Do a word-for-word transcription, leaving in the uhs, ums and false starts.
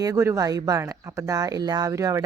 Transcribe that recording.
ഒരു വൈബാണ്. അപ്പോൾ ദാ എല്ലാവരും അവിടെ.